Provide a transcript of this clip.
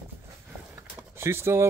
She's still